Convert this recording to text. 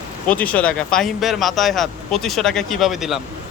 2500 টাকা। ফাহিম ভাইয়ের মাথায় হাত, 2500 টাকা কিভাবে দিলাম?